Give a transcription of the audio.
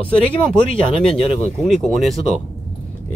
쓰레기만 버리지 않으면 여러분 국립공원에서도.